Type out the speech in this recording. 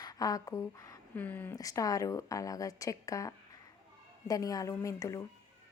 ఆకు, స్టారు, అలాగా చెక్క, ధనియాలు, మెంతులు.